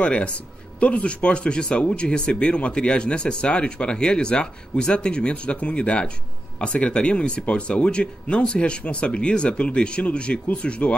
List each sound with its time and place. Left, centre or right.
0.0 s speech: left